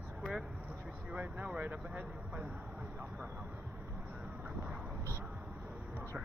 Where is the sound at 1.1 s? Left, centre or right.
Centre.